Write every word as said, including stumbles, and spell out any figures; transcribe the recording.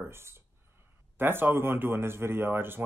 That's all we're gonna do in this video. I just want